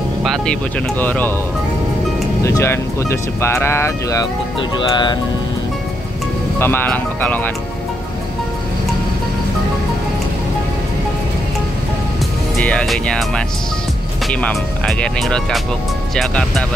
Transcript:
Pati Bojonegoro, tujuan Kudus Jepara, juga tujuan Pemalang Pekalongan. Di agennya Mas Imam, agen Ring Road Kapuk, Jakarta.